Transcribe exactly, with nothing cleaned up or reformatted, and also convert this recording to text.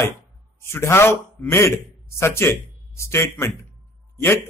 Should have made such a statement. Yet.